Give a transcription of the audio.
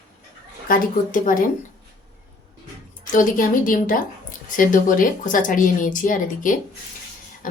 কারি করতে পারেন। তো ওদিকে আমি ডিমটা সেদ্ধ করে খোসা ছাড়িয়ে নিয়েছি, আর এদিকে।